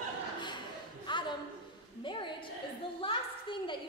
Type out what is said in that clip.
Adam, marriage is the last thing that you